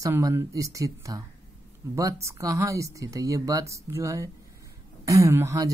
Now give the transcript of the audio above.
संबंध स्थित था? वत्स कहाँ स्थित है? ये वत्स जो है।